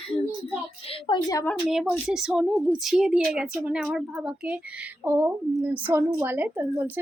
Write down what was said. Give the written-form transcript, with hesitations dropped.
ওই যে আমার মেয়ে বলছে সোনু গুছিয়ে দিয়ে গেছে, মানে আমার বাবাকে ও সোনু বলে, তো বলছে।